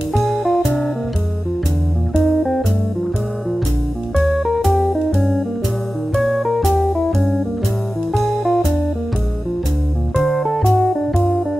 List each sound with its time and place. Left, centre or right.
0.1 s music: centre
2.1 s music: centre
4.1 s music: centre
10.1 s music: centre